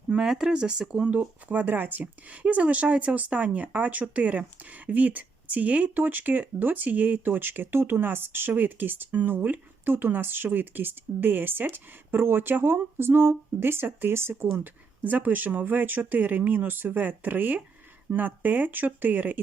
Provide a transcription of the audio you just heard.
Метри за секунду в квадраті. І залишається останнє А4 від цієї точки до цієї точки. Тут у нас швидкість 0, тут у нас швидкість 10 протягом знов 10 секунд. Запишемо V4 мінус V3 на T4. І